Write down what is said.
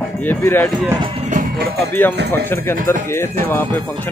ये भी रेडी है। और अभी हम फंक्शन के अंदर गए थे, वहाँ पे फंक्शन।